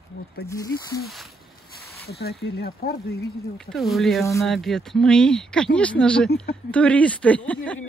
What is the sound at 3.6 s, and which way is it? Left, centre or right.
Speech, centre.